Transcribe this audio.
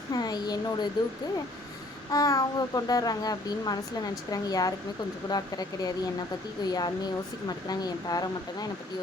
என்னோடய இதுக்கு அவங்க கொண்டாடுறாங்க அப்படின்னு மனசில் நினச்சிக்கிறாங்க. யாருக்குமே கொஞ்சம் கூட அக்கறை கிடையாது. என்னை பற்றி யாருமே யோசிக்க மாட்டேங்கிறாங்க. என் பேரன் மட்டும் தான் என்னை பற்றி.